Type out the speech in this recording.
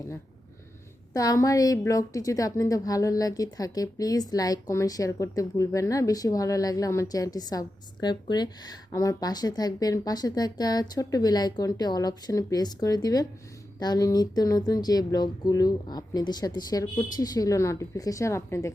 না। তো আমার এই ব্লগটি যদি আপনাদের ভালো লাগে থাকে, please like, comment, share করতে ভুলবেন না। বেশি ভালো লাগলে আমার চ্যানেলটি সাবস্ক্রাইব করে আমার পাশে থাকবেন। পাশে থাকা ছোট্ট বেল আইকনটি অল অপশানে প্রেস করে দিবেন, তাহলে নিত্য নতুন যে ব্লগগুলো আপনাদের সাথে শেয়ার করছি সেগুলো নোটিফিকেশান আপনাদের।